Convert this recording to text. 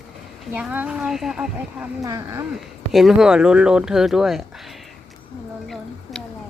ยังเราจะเอาไปทำน้ำ เห็นหัวโล้นๆเธอด้วย ล้นๆคืออะไร